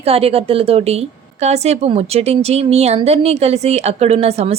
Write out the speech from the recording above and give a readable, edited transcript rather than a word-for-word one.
కార్యకర్తలతోటి కాసేపు ముచ్చటించి మీ అందరినీ కలిసి అక్కడున్న సమస్య.